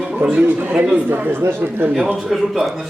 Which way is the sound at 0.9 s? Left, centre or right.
Right.